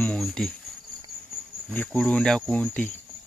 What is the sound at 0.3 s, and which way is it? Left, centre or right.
Speech, centre.